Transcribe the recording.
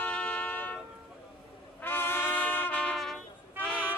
(no speech)